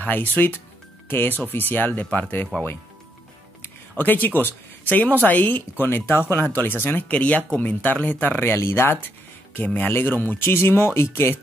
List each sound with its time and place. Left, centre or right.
0.0 s speech: left
1.0 s music: left
1.4 s speech: left
4.0 s speech: left